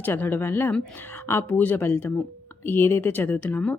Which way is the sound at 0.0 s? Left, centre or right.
Left.